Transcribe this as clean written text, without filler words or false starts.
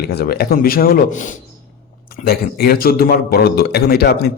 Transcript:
লেখা যাবে। এখন বিষয় হলো দেখেন, এটা 14 মার্ক বরাদ্দ। এখন এটা আপনি